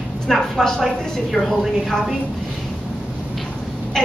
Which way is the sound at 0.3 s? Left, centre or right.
Centre.